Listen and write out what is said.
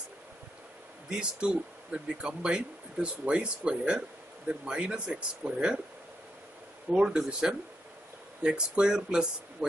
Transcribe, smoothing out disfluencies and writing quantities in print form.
These two, when we combine, it is y square, then minus x square, whole division, x square plus y.